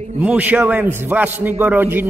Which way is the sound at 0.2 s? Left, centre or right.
Right.